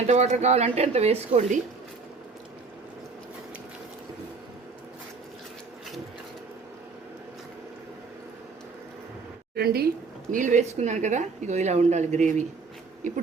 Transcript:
ఎంత వాటర్ కావాలంటే అంత వేసుకోండి. చూడండి, నీళ్ళు వేసుకున్నాను కదా, ఇగో ఇలా ఉండాలి గ్రేవీ. ఇప్పుడు.